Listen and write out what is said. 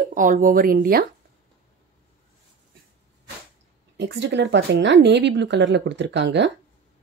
All over India. Next colour பார்த்தீங்கன்னா navy blue கலரில் கொடுத்துருக்காங்க.